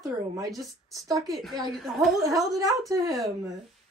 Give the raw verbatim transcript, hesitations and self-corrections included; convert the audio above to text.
Bathroom. I just stuck it, I hold, held it out to him.